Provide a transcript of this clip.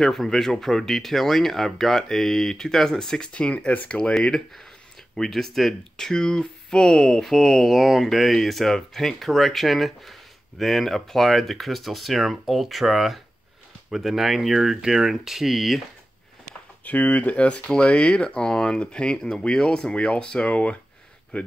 Here from Visual Pro Detailing, I've got a 2016 Escalade. We just did two full long days of paint correction, then applied the Crystal Serum Ultra with the 9-year guarantee to the Escalade on the paint and the wheels, and we also put a